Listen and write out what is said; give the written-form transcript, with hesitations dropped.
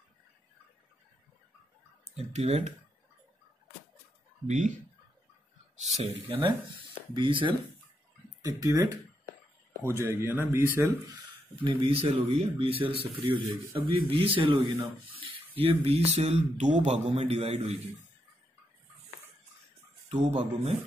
Activate B cell, यानी B cell activate हो जाएगी, है ना। बी सेल अपनी बी सेल होगी, बी सेल सक्रिय हो जाएगी। अब ये बी सेल होगी ना, ये बी सेल दो भागों में डिवाइड होगी, दो भागों में।